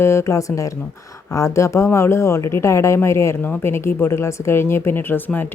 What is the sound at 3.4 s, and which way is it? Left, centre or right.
Speech, left.